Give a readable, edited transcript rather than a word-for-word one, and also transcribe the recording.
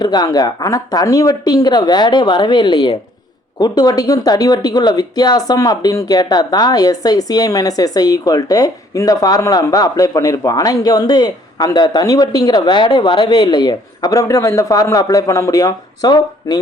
இருக்காங்க. ஆனால் தனி வட்டிங்கிற வேர்டே வரவே இல்லையே. கூட்டு வட்டிக்கும் தனி வட்டிக்கும் உள்ள வித்தியாசம் அப்படின்னு கேட்டால் தான் SI CI minus SI equal to இந்த ஃபார்முலா நம்ம அப்ளை பண்ணியிருப்போம். ஆனால் இங்கே வந்து அந்த தனி வட்டிங்கிற வேர்டே வரவே இல்லையே. அப்புறம் எப்படி நம்ம இந்த ஃபார்முலா அப்ளை பண்ண முடியும்? ஸோ நீங்கள்